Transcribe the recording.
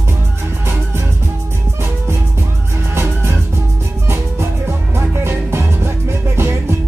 Pack it up, pack it in, let me begin.